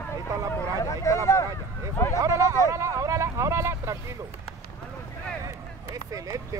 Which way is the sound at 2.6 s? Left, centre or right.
Right.